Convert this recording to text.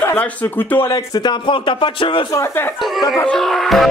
Lâche ce couteau, Alex. C'était un prank, t'as pas de cheveux sur la tête. T'as pas de cheveux.